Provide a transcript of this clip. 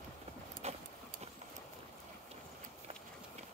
(no speech)